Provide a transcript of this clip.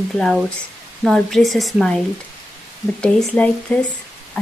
Clouds nor breezes mild, but days like this.